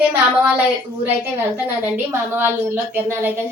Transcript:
మా అమ్మ వాళ్ళ ఊరైతే వెళ్తున్నానండి. మా అమ్మ వాళ్ళ ఊర్లో తిరణాలు అయితే.